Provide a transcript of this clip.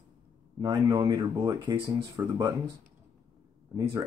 9mm bullet casings for the buttons, and these are